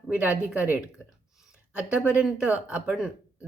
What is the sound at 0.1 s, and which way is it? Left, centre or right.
Speech, right.